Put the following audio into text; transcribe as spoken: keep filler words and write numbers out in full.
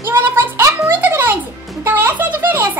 E o elefante é muito grande. Então essa é a diferença.